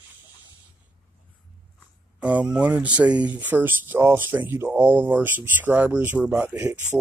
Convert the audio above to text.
Wanted to say first off, thank you to all of our subscribers. We're about to hit